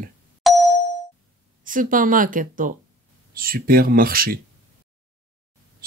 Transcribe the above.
スーパーマーケット。 Supermarché.